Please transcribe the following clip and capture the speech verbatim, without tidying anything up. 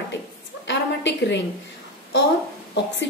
So aromatic ring or oxygen.